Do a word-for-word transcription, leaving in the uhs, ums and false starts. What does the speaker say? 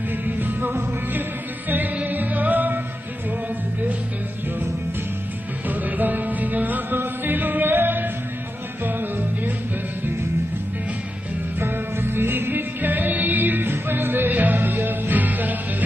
Small ships are sailing off towards the distant shore. So lighting up a cigarette, I followed in pursuit and found a secret cave where they are the sat.